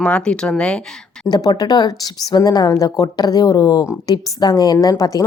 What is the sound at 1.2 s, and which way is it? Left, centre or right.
Speech, left.